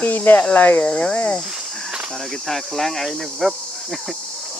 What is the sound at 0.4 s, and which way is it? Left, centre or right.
Speech, left.